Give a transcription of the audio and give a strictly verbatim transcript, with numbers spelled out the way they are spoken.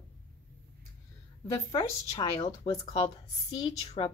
The first child was called Sea Trouble.